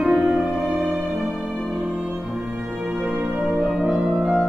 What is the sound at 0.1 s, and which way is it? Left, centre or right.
Music, centre.